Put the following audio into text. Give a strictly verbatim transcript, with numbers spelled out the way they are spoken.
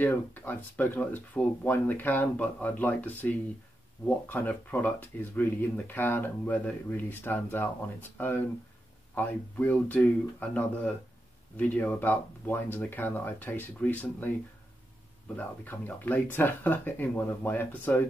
I've spoken about this before, wine in the can, but I'd like to see what kind of product is really in the can and whether it really stands out on its own. I will do another video about wines in the can that I've tasted recently, but that'll be coming up later in one of my episodes.